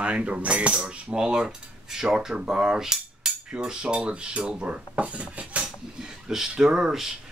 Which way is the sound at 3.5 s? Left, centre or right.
Centre.